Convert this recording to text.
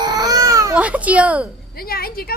Ua tsi.